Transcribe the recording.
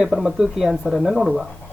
Paper ಮತ್ತು key ಆನ್ಸರನ್ನು ನೋಡುವ.